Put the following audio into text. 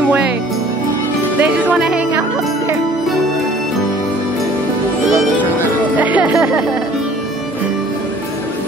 Way. They just want to hang out upstairs.